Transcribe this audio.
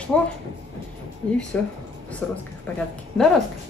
И все с Роской в порядке. Да, Роска?